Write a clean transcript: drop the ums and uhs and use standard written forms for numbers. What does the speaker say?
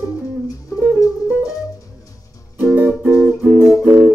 (no speech)